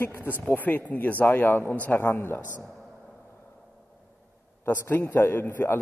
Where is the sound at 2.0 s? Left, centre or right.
Left.